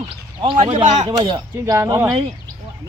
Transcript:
ઓમ વાજે બા. ચીન જવાનું? નહીં.